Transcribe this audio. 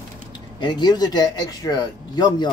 And it gives it that extra yum yum.